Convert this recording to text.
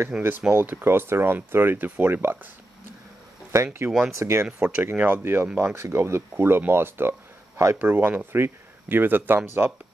This model to cost around 30 to 40 bucks. Thank you once again for checking out the unboxing of the Cooler Master Hyper 103. Give it a thumbs up.